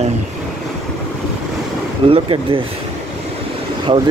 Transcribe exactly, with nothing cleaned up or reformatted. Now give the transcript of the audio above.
Look at this. How